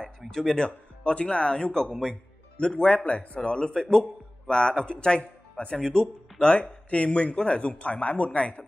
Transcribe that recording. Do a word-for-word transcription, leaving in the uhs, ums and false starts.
Thì mình chưa biết được. Đó chính là nhu cầu của mình, lướt web này, sau đó lướt Facebook và đọc truyện tranh và xem YouTube. Đấy, thì mình có thể dùng thoải mái một ngày, thậm